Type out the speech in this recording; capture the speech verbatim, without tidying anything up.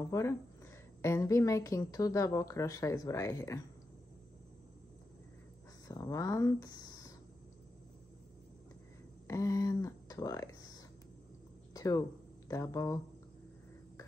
Over, and we making two double crochets right here. So once and twice, two double.